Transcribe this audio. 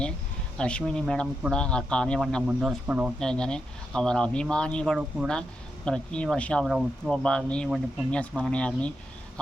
Ashwini madam ಕೂಡ ಆ ಕಾರ್ಯವನ್ನು ಮುಂದುವರಿಸ್ಕೊಂಡು ಹೋಗ್ತಾ ಇದ್ದಾರೆ. ಅವರ ಅಭಿಮಾನಿಗಳು ಕೂಡ ಪ್ರತಿ ವರ್ಷ ಅವರ ಹುಟ್ಟುಹಬ್ಬ ಆಗಲಿ, ಒಂದು ಪುಣ್ಯ ಸ್ಮರಣೆ ಆಗಲಿ.